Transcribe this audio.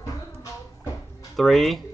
3.